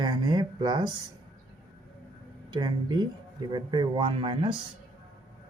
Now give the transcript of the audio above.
Tan A plus tan B divide by one minus.